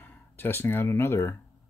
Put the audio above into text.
Testing out another